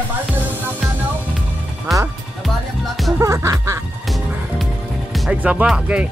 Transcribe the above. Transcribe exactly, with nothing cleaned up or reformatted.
Nabali na ang plaka na. Ha? Nabali ang plaka. Ay, saba kay.